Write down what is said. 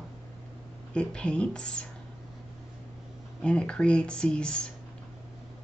It paints and it creates these.